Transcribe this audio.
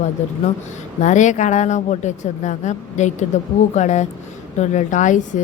வந்துருந்தோம். நிறைய கடைலாம் போட்டு வச்சுருந்தாங்க. லைக் இந்த பூ கடை, டாய்ஸு.